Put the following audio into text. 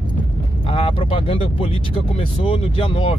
A propaganda política começou no dia 9.